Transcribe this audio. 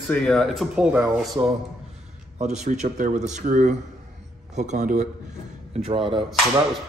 It's a pull dowel, so I'll just reach up there with a screw, hook onto it, and draw it out. So that was